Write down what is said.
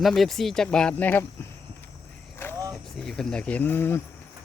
น้ำ FC จักบาทนะครับ FC เพิ่นอยากเห็น